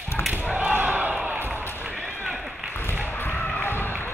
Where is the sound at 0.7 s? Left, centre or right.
Right.